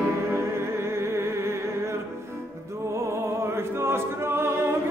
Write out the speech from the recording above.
Durch das Grau.